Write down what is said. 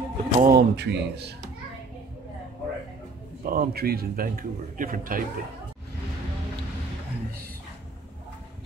The palm trees. Palm trees in Vancouver. Different type, but.